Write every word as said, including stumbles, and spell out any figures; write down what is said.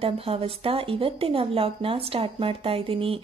ಭಾವಿಸ್ತಾ ಇವತ್ತಿನ ವ್ಲಾಗ್ನ ಸ್ಟಾರ್ಟ್ ಮಾಡ್ತಾ ಇದ್ದೀನಿ.